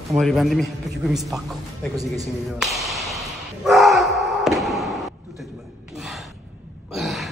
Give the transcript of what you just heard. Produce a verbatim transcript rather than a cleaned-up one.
Amore, riprendimi, perché qui mi spacco. È così che si migliora. Tutte e due.